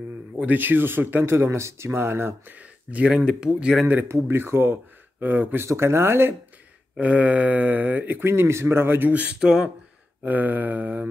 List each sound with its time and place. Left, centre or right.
0.4 s speech: right
2.5 s speech: right
4.1 s speech: right
5.2 s speech: right
5.6 s speech: right
7.0 s speech: right
8.8 s speech: right
9.1 s speech: right
10.2 s speech: right